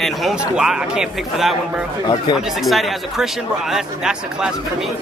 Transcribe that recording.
And Homeschool, I can't pick for that one, bro. I'm just excited as a Christian, bro. That's a classic for me.